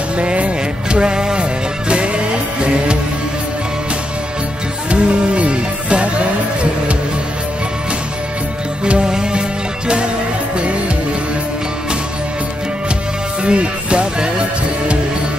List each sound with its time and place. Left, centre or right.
0.2 s music: right
4.8 s music: right
8.8 s music: right
9.8 s music: right
13.4 s music: right